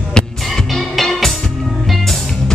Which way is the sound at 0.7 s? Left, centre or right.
Centre.